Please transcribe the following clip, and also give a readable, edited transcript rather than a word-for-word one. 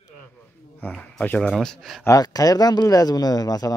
Ha, akalarimiz. Ha, qayerdan bildingiz buni masalan?